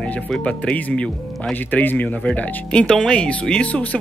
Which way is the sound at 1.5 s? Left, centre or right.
Left.